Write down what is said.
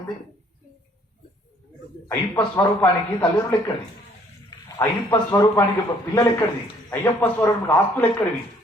అయ్యప్ప స్వరూపానికి తల్లిదండ్రులు ఎక్కడిది? అయ్యప్ప స్వరూపానికి పిల్లలు ఎక్కడిది? అయ్యప్ప స్వరూపానికి ఆస్తులు ఎక్కడివి?